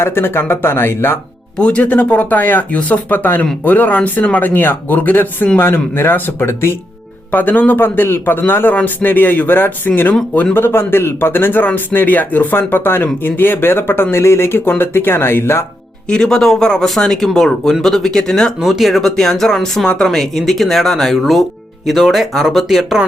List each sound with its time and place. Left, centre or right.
0.0 s a man's voice: left
1.5 s a man's voice: centre; by 6.7 s left
7.3 s a man's voice: left
16.0 s speech: centre
18.6 s speech: centre